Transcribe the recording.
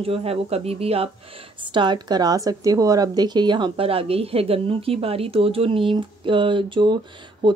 जो है वो कभी भी आप स्टार्ट करा सकते हो। और अब देखिए यहाँ पर आ गई है गन्नू की बारी। तो जो नीम जो